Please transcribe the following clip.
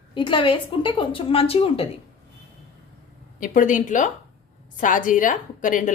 ఇట్లా వేసుకుంటే కొంచెం మంచిగా ఉంటుంది. ఇప్పుడు దీంట్లో సాజీరా ఒక 2